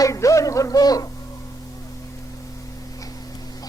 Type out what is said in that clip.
আয়োজন করবো।